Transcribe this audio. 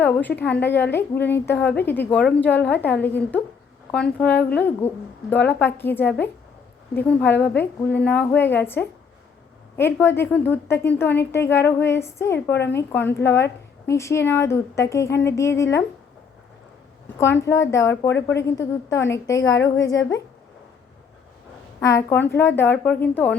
অবশ্যই ঠান্ডা জলে গুলে নিতে হবে। যদি গরম জল হয় তাহলে কিন্তু কর্নফ্লাওয়ারগুলো দলা পাকিয়ে যাবে। দেখুন ভালোভাবে গুলে নেওয়া হয়ে গেছে। এরপর দেখুন দুধটা কিন্তু অনেকটাই গাঢ় হয়ে এসছে। এরপর আমি কর্নফ্লাওয়ার মিশিয়ে নেওয়া দুধটাকে এখানে দিয়ে দিলাম। কর্নফ্লাওয়ার দেওয়ার পরে পরে কিন্তু দুধটা অনেকটাই গাঢ় হয়ে যাবে। আর কর্নফ্লাওয়ার দেওয়ার পর কিন্তু।